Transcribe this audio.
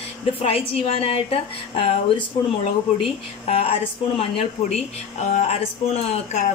ഇത് ഫ്രൈ ചെയ്യുവാനായിട്ട് 1 സ്പൂൺ മുളക് പൊടി, അര സ്പൂൺ മഞ്ഞൾപ്പൊടി, അര സ്പൂൺ.